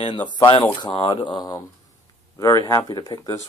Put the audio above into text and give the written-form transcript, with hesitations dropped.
And the final card, very happy to pick this